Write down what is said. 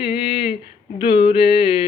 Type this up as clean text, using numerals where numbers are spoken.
দূরে।